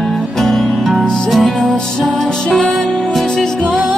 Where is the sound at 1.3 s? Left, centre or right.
Centre.